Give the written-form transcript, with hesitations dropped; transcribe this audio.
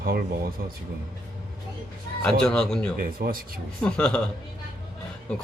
밥을 먹어서 지금 안전하군요. 네, 소화시키고 있어요.